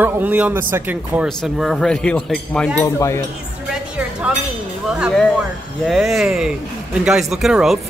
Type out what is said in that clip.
We're only on the second course and we're already like mind blown by it. Please ready your tummy. We'll have more. Yay! And guys, look at our outfit.